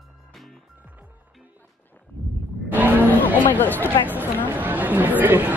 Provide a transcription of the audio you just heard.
Oh my god, it's two packs na.